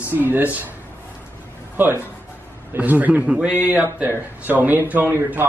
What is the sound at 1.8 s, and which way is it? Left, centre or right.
A man's voice, right.